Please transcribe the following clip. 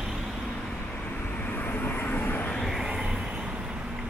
(no speech)